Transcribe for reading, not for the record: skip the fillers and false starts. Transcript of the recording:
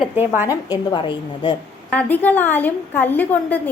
വനം എന്ന് പറയുന്നത്. നദികളാലും കല്ലുകൊണ്ട്